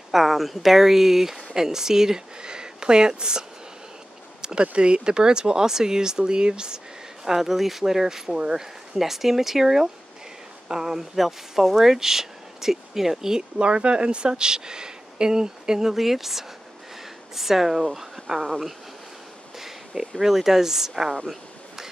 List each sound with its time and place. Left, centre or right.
0.1 s speech: centre; by 6.8 s right
7.2 s speech: centre
8.4 s speech: right
8.9 s speech: centre
13.4 s speech: right; by 18.7 s centre
20.2 s speech: centre